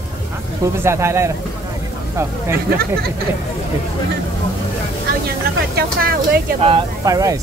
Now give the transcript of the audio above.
พูดภาษาไทยได้เหรอ Oh. เอาอย่างแล้วก็เจ้าฟ้าวเฮ้ยจะ Fried rice.